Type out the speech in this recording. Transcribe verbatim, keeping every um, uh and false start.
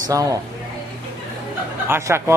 Ó. A sacola.